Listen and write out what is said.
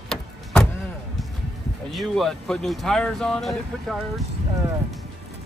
And you put new tires on it? I did put tires.